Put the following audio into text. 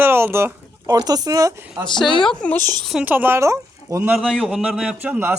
Güzel oldu. Ortasını Aslında şey yok mu şu suntalardan? Onlardan yok. Onlardan yapacağım da.